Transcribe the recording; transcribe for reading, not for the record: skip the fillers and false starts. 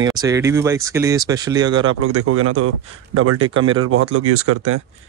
वैसे ADV bikes के लिए स्पेशली अगर आप लोग देखोगे ना तो डबल टेक का मिरर बहुत लोग यूज़ करते हैं।